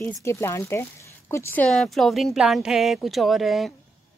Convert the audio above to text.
के प्लांट है, कुछ फ्लावरिंग प्लांट है, कुछ और है।